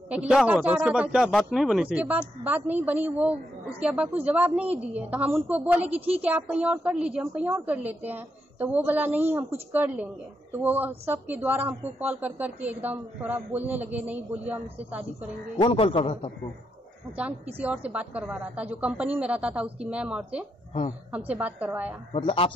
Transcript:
तो क्या हुआ था उसके बाद? क्या बात नहीं बनी थी? उसके बाद बात नहीं बनी, वो उसके अब्बा कुछ जवाब नहीं दिए। तो हम उनको बोले कि ठीक है आप कहीं और कर लीजिए, हम कहीं और कर लेते हैं। तो वो बोला नहीं हम कुछ कर लेंगे। तो वो सबके द्वारा हमको कॉल कर कर के एकदम थोड़ा बोलने लगे, नहीं बोलिए हम इससे शादी करेंगे। कौन कॉल कर रहा था आपको? अचानक किसी और से बात करवा रहा था, जो कंपनी में रहता था उसकी मैम और से। हाँ। हमसे बात करवाया। मतलब आप।